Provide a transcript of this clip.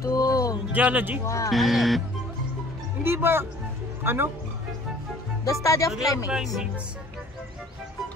Two. Geology? One. Hindi ba, ano? The study of climates. Climates.